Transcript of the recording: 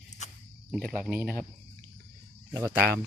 จากหลักนี้นะครับ แล้วก็ตาม